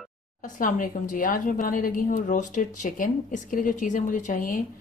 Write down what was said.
अस्सलाम वालेकुम जी। आज मैं बनाने लगी हूँ रोस्टेड चिकन। इसके लिए जो चीज़ें मुझे चाहिए,